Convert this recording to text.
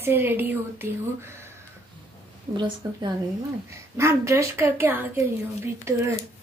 से रेडी होती हूँ। ब्रश करके आ गई ना? मैं ब्रश करके आ गई हूँ अभी तुरंत।